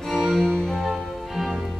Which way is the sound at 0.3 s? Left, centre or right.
Centre.